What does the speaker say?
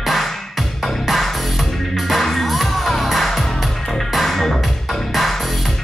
(no speech)